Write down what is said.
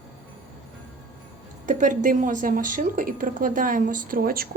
Тепер йдемо за машинку і прокладаємо строчку.